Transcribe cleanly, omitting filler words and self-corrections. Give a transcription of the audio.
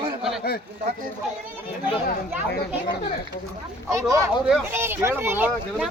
ಅವರು.